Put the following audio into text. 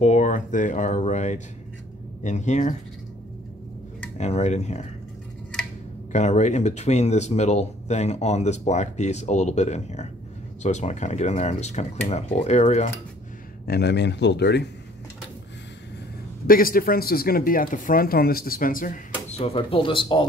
Or they are right in here and right in here. Kind of right in between this middle thing on this black piece, a little bit in here. So I just want to kind of get in there and just kind of clean that whole area. And I mean, a little dirty. The biggest difference is going to be at the front on this dispenser. So if I pull this all